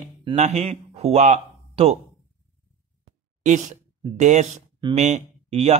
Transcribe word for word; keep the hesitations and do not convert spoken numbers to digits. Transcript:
नहीं हुआ तो इस देश में यह।